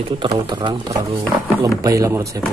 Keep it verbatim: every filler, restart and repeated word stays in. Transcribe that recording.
Itu terlalu terang, terlalu lebay lah menurut saya.